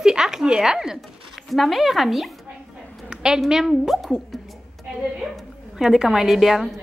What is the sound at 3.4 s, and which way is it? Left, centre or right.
Speech, centre.